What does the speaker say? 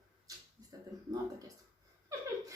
Niestety, no tak jest.